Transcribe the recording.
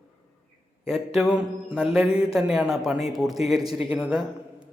ഏറ്റവും നല്ല രീതിയിൽ തന്നെയാണ് പണി പൂർത്തീകരിച്ചിരിക്കുന്നത്.